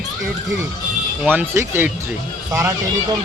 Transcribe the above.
83। 1683। Sara telecom.